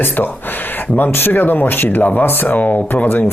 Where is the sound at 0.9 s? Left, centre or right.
Left.